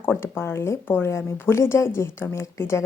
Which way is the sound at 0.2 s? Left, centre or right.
Left.